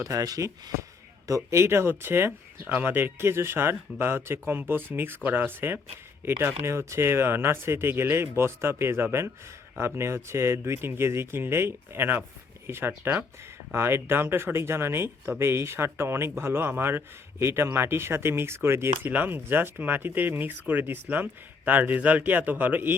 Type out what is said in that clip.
কথায় আসি। তো এইটা হচ্ছে আমাদের কেঁচো সার বা হচ্ছে কম্পোস্ট মিক্স করা আছে। এটা আপনি হচ্ছে নার্সারিতে গেলে বস্তা পেয়ে যাবেন। আপনি হচ্ছে 2-3 কেজি কিনলেই এনাফ এই সারটা। এর দামটা সঠিক জানা নেই, তবে এই সারটা অনেক ভালো। আমার এইটা মাটির সাথে মিক্স করে দিয়েছিলাম, জাস্ট মাটিতে মিক্স করে দিয়েছিলাম, তার রেজাল্টই এত ভালো। এই।